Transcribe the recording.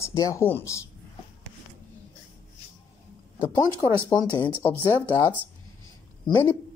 Their homes. The Punch correspondent observed that many.